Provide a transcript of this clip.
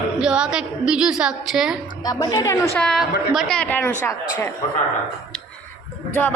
જો આ કંઈક બીજું શાક છે. આ બટાટાનું શાક. બટાટાનું શાક છે. જો.